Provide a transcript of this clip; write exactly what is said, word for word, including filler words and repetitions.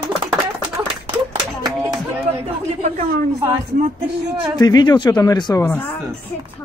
Пока мама не знала. Смотри. Ты видел, что там нарисовано?